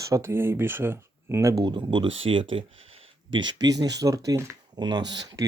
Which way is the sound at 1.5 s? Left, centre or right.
Right.